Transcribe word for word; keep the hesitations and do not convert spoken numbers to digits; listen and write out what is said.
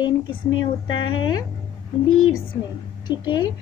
किस में होता है? लीव्स में, ठीक है।